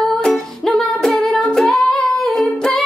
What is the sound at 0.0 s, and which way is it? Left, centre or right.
Music, centre.